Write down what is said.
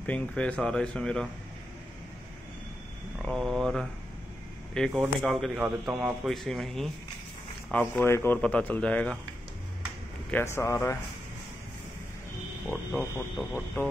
Pink face आ रहा है इसमें मेरा। और एक और निकाल के दिखा देता हूँ आपको, इसी में ही आपको एक और पता चल जाएगा कि कैसा आ रहा है। Photo photo photo.